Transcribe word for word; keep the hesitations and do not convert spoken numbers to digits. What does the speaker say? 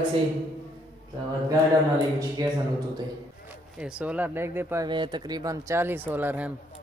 सी तो गार्डन वाली छिके सन उतू ते। ये सोलर देखदे पाए वे तकरीबन चालीस सोलर हैं।